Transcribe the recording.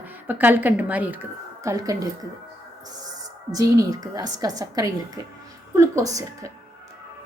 இப்போ கல்கண்டு மாதிரி இருக்குது, கல்கண்டு இருக்குது, ஜீனி இருக்குது, அஸ்கா சர்க்கரை இருக்குது, குளுக்கோஸ் இருக்குது.